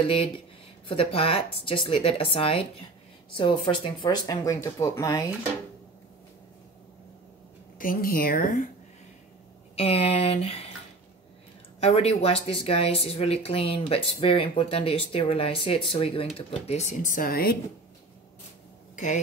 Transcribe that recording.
Lid for the pot, just leave that aside. So first thing first, I'm going to put my thing here, and I already washed this, guys. It's really clean, but it's very important that you sterilize it. So we're going to put this inside. Okay.